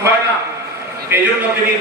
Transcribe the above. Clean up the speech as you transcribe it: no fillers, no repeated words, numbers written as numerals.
হয় না। এই জন্য তিনি।